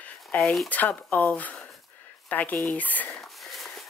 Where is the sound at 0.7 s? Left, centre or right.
Left.